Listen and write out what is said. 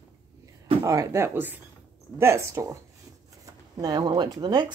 All right, that was that store. Now, when I went to the next